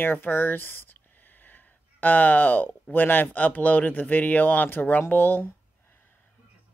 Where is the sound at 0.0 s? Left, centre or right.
Left.